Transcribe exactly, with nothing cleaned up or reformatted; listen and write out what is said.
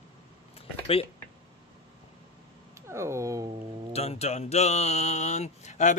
But yeah. Oh. Dun dun dun. Uh,